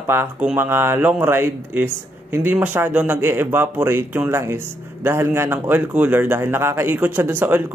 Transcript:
Pa, kung mga long ride is hindi masyado nag-e-evaporate yung langis dahil nga ng oil cooler, dahil nakakaikot siya dun sa oil.